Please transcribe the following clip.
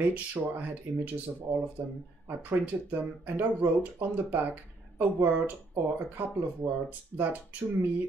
Made sure I had images of all of them. I printed them and I wrote on the back a word or a couple of words that to me